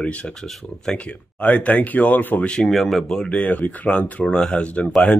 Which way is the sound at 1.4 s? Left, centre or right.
Left.